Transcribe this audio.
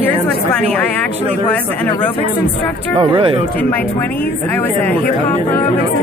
Here's what's funny. I actually was an aerobics instructor. Oh, really? In my 20s. I was a hip-hop aerobics